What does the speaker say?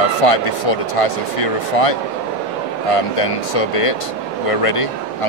Fight before the Tyson Fury fight, then so be it. We're ready. And